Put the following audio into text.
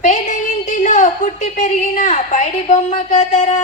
పేద ఇంటిలో పుట్టి పెరిగిన పైడి బొమ్మ కథరా.